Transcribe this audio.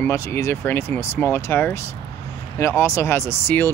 Much easier for anything with smaller tires. And it also has a sealed